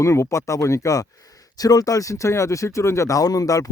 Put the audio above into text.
돈을 못 받다 보니까 7월달 신청해가지고 실제로 이제 나오는 달.